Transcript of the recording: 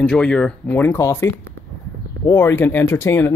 Enjoy your morning coffee, or you can entertain at